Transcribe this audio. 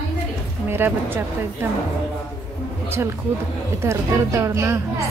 मेरा बच्चा तो एकदम उछल कूद इधर उधर दौड़ना।